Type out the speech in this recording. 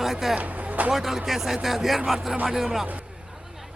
ಐತೆ, ಕೋರ್ಟಲ್ಲಿ ಕೇಸ್ ಐತೆ, ಅದೇನು ಮಾಡ್ತಾರೆ ಮಾಡಲಿ ನಮ್ಮನ್ನ.